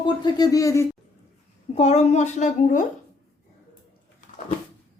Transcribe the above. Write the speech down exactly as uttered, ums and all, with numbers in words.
ওপর থেকে দিয়ে দিচ্ছি গরম মশলা গুঁড়ো।